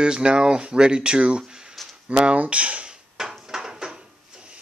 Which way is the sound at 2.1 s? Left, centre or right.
Right.